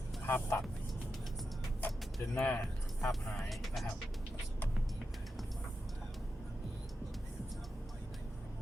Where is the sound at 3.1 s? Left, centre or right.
Centre.